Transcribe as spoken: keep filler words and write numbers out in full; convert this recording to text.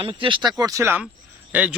আমি চেষ্টা করছিলাম এই।